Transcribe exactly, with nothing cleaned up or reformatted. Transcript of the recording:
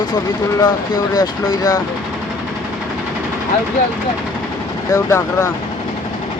ছবি তুলরা, কেউ রেস্ট লইরা, কেউ ডাকরা।